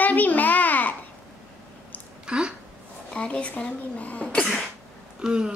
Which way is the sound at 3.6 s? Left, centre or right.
Left.